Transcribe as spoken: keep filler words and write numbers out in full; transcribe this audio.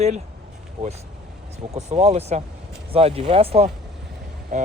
Ось, сфокусувалося. Ззаді весла.